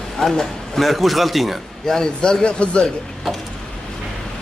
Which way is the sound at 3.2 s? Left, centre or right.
Centre.